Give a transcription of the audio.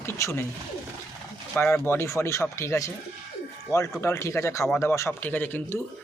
কিচ্ছু নেই। পায়রার বডি ফডি সব ঠিক আছে, অল টোটাল ঠিক আছে, খাওয়া দাওয়া সব ঠিক আছে, কিন্তু।